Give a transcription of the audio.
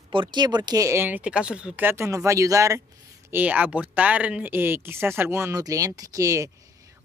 ¿Por qué? Porque en este caso el sustrato nos va a ayudar a aportar quizás algunos nutrientes que